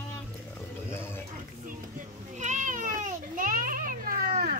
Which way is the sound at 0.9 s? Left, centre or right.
Centre.